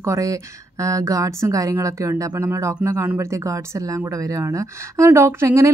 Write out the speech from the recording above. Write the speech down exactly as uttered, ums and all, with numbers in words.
കുറേ ഗാർഡ്സും കാര്യങ്ങളൊക്കെ ഉണ്ട്. അപ്പോൾ നമ്മൾ ഡോക്ടറിനെ കാണുമ്പോഴത്തേക്ക് ഗാർഡ്സ് എല്ലാം കൂടെ വരികയാണ്. അങ്ങനെ ഡോക്ടർ എങ്ങനെ.